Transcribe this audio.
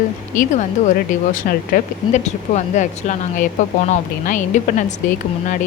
இது வந்து ஒரு டிவோஷ்னல் ட்ரிப். இந்த ட்ரிப்பு வந்து ஆக்சுவலாக நாங்கள் எப்போ போனோம் அப்படின்னா இண்டிபெண்டன்ஸ் டேக்கு முன்னாடி.